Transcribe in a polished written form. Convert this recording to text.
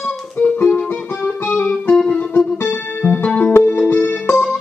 (no speech)